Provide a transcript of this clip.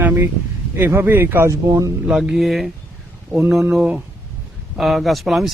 আমি এভাবে এই কাশবন লাগিয়ে অন্যান্য গাছপালা আমি।